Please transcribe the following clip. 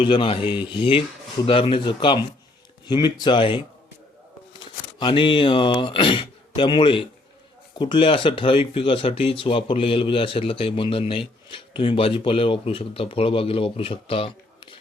आहे, हे सुधारण्याचं काम ह्युमिकचं आहे. आणि त्यामुळे कुठल्या असं ठराविक पिकासाठीच वापरलं गेलं पाहिजे अशातलं काही बंधन नाही. तुम्ही भाजीपाल्याला वापरू शकता, फळबागेला वापरू शकता.